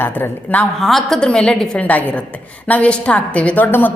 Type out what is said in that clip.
ಅದರಲ್ಲಿ ನಾವು ಹಾಕಿದ್ರ ಮೇಲೆ ಡಿಪೆಂಡ್ ಆಗಿರುತ್ತೆ, ನಾವು ಎಷ್ಟು ಹಾಕ್ತೀವಿ. ದೊಡ್ಡ ಮೊತ್ತ.